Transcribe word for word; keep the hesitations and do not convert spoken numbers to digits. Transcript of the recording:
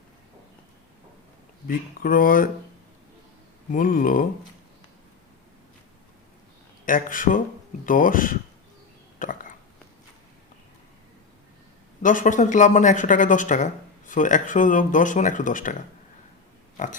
বিক্রয় মূল্য একশো দশ টাকা। দশ পার্সেন্ট লাভ মানে একশো টাকা দশ টাকা। সো একশো যোগ দশ মানে একশো দশ টাকা। আচ্ছা।